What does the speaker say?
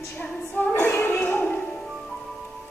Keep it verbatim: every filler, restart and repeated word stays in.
Chance on leaning.